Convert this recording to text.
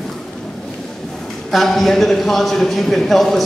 At the end of the concert, if you could help us.